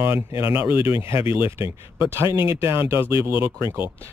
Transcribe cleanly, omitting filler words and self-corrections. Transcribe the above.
On, and I'm not really doing heavy lifting, but tightening it down does leave a little crinkle.